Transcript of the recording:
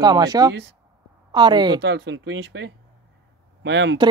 Cam așa. Metis. Are În total sunt 11. Mai am